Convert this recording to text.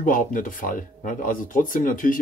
Überhaupt nicht der Fall. Also trotzdem natürlich.